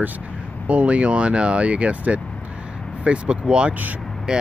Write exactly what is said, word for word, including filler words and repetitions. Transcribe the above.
Only on, uh, you guessed it, Facebook Watch.